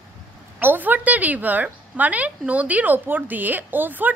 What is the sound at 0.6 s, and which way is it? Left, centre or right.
A woman's voice, right.